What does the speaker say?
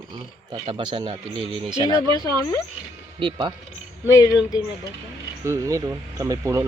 Tatabasan natin, lilinisan natin. Tinabasa na? Di pa. Mayroon tinabasa. Meron. Sa may puno.